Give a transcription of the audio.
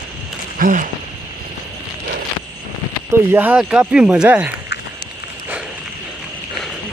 तो यहाँ काफ़ी मज़ा है।